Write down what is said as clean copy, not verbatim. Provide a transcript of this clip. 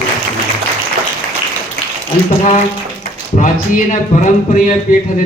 ಅಂತಹ ಪ್ರಾಚೀನ ಪರಂಪರೆಯ ಪೀಠದಲ್ಲಿ.